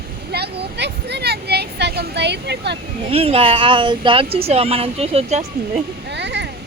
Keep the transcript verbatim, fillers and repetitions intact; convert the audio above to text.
ఇలా ఊపేస్తున్నారు, అది సగం భయపడిపోతుంది. డాగ్ చూసావా? మనం చూసి వచ్చేస్తుంది. ఆ.